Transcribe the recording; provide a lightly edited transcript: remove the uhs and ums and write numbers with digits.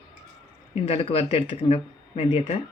இந்த அளவுக்கு வறுத்து எடுத்துக்கோங்க வெந்தயத்தை.